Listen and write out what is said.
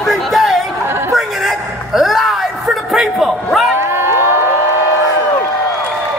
Every day, bringing it live for the people, right?